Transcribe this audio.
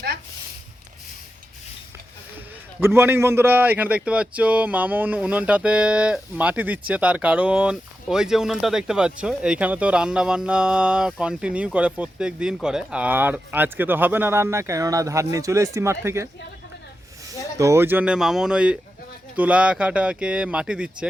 Good morning বন্ধুরা, এখানে দেখতে পাচ্ছ মামুন উনুনটাতে মাটি দিচ্ছে। তার কারণ ওই যে উনুনটা দেখতে পাচ্ছ, এইখানে তো রান্না বান্না কন্টিনিউ করে, প্রত্যেক দিন করে। আর আজকে তো হবে না রান্না, কেননা ধান নিয়ে চলে এসেছি মাঠ থেকে। তো ওই জন্যে মামুন ওই তুলা খাটাকে মাটি দিচ্ছে।